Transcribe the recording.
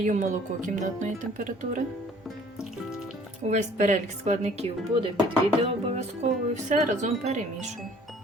Молоко кімнатної температури. Увесь перелік складників буде під відео обов'язково, і все разом перемішую.